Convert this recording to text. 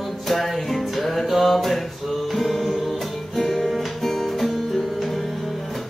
ใจเธอก็เป็นสุข